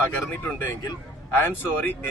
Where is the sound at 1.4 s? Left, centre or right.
Left.